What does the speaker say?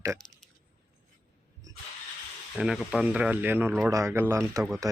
ಏನಕ್ಕಪ್ಪ ಅಂದರೆ ಅಲ್ಲೇನೋ ಲೋಡ್ ಆಗಲ್ಲ ಅಂತ ಗೊತ್ತಾಯ್ತು.